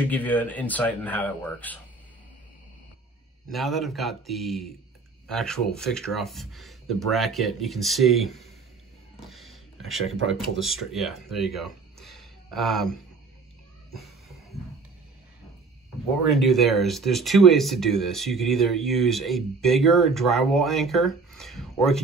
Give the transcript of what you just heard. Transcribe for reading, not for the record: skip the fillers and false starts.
Give you an insight on how that works. Now that I've got the actual fixture off the bracket, you can see, actually I can probably pull this straight. Yeah, there you go. What we're gonna do there is there's two ways to do this. You could either use a bigger drywall anchor, or you could